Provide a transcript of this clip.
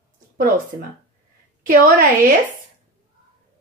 Próxima. ¿Qué hora es?